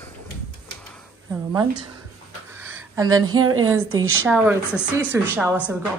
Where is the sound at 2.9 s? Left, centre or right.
Centre.